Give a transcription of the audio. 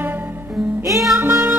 Ihe.